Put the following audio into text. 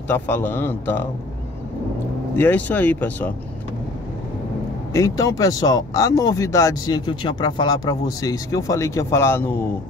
Tá falando, tal. E é isso aí, pessoal. Então, pessoal, a novidadezinha que eu tinha para falar para vocês, que eu falei que ia falar no